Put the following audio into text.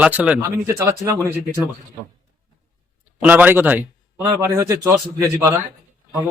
চালাচ্ছিলেন? আমি নিজে চালাচ্ছিলাম, উনি পেছনে বসেছিল। ওনার বাড়ি কোথায়? ওনার বাড়ি হচ্ছে চর সুফিয়াজি পাড়া।